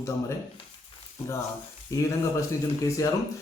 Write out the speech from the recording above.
చూద్దాం మరి. ఇంకా ఈ విధంగా ప్రశ్నించిన కేసీఆర్.